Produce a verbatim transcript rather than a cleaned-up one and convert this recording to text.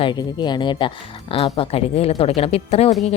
കഴുകുകയാണ് കേട്ടോ. അപ്പോൾ കഴുകുകയല്ല, തുടയ്ക്കണം. അപ്പോൾ ഇത്രയും ഒതുങ്ങി.